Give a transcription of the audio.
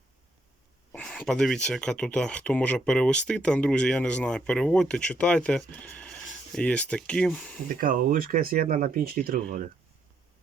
Подивіться, яка тут, хто може перевести там, друзі, я не знаю. Переводьте, читайте. Є такі. Taka łyżka jest jedna na 5 litrów wody.